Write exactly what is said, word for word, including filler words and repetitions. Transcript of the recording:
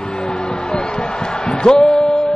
Gol.